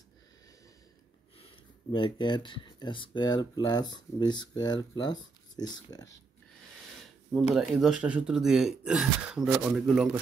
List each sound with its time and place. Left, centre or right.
1.4 s speech: left
7.3 s speech: centre